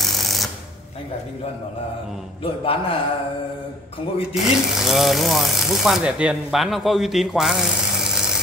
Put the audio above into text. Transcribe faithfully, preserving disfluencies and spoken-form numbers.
Anh phải bình luận bảo là ừ. Đội bán là không có uy tín. Ờ đúng rồi, mũi khoan rẻ tiền bán nó có uy tín quá.